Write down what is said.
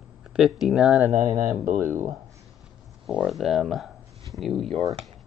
59 of 99 blue for them New York.